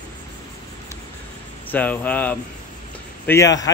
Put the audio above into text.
So, but yeah, I